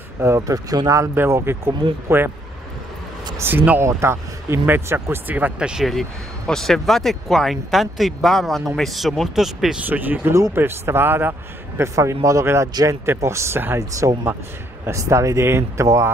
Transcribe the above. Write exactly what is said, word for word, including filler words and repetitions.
eh, perché è un albero che comunque si nota in mezzo a questi grattacieli. Osservate qua, intanto i bar hanno messo molto spesso gli igloo per strada per fare in modo che la gente possa, insomma, stare dentro.